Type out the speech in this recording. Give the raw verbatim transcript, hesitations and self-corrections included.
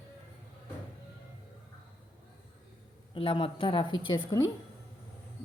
ఇలా మొత్తం రఫ్ ఇచ్చేసుకుని.